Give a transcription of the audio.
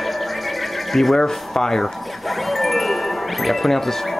Beware fire. Yeah, putting out this.